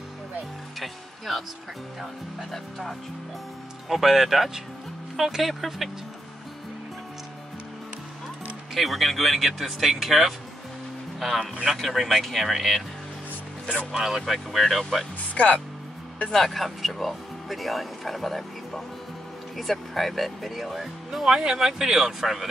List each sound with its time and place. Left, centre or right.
0.7 s music: centre
2.5 s speech: centre
8.7 s speech: centre
13.9 s speech: centre
15.3 s speech: left
16.3 s speech: centre